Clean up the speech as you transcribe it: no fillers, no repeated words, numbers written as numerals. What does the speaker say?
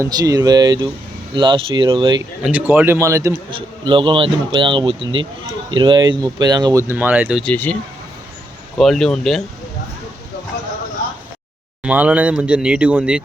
నుంచి 25, లాస్ట్ 20. మంచి quality mall అయితే లోకల్ అయితే 30 దాకా పోతుంది. 25, 30 దాకా పోతుంది మాల్ అయితే వచ్చేసి. క్వాలిటీ ఉంటే మాల్ అనేది మంచిగా నీట్గా ఉంది.